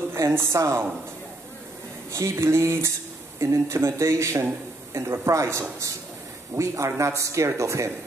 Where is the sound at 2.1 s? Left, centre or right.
Right.